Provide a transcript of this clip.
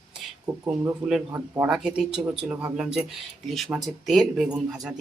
খুব কুমড়ো ফুলের বড়া খেতে ইচ্ছে করছিলো, ভাবলাম যে ইলিশ মাছের তেল বেগুন ভাজা।